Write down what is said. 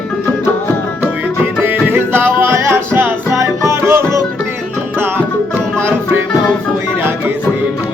দুই দিনের যাওয়ায় আসা চাই মারো লোক নিন্দা, তোমার প্রেম ফইরা গেছে।